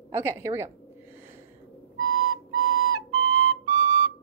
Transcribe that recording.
Okay, here we go.